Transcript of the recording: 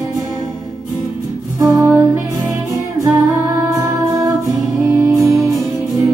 Falling in love with you.